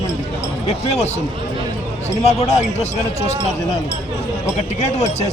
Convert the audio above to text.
ఎక్కువే వస్తుంది. సినిమా కూడా ఇంట్రెస్ట్గానే చూస్తున్నారు జనాలు. ఒక టికెట్ వచ్చేసి.